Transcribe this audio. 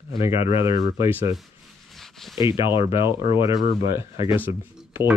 I think I'd rather replace a $8 belt or whatever, but I guess a pulley.